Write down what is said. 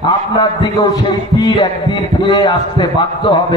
আপনার দিকেও সেই তীর একদিন ফিরে আসতে বাধ্য হবে।